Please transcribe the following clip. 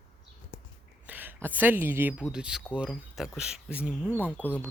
А це лілії будуть скоро. Також зніму вам, коли будуть.